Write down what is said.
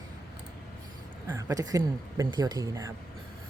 ก็จะขึ้นเป็น TOT นะครับ